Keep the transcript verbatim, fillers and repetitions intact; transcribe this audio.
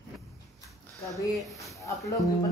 कभी आप लोग।